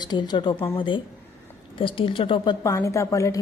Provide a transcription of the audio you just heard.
स्टीलच्या टोपामध्ये. तर स्टीलच्या टोपात पाणी तापायला.